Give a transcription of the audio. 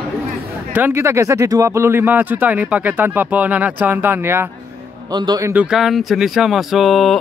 Dan kita geser di 25 juta ini paketan babon anak jantan ya. Untuk indukan jenisnya masuk.